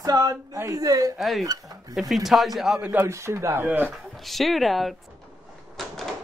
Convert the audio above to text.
Son, this is it. Hey, if he ties it up, it goes shootout. Yeah. Shootout.